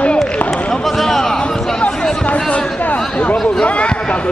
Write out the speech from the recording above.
No pasa nada.